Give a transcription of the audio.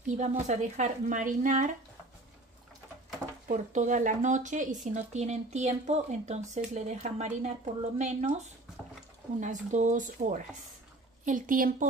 Y vamos a dejar marinar por toda la noche, y si no tienen tiempo, entonces le dejan marinar por lo menos unas 2 horas. El tiempo.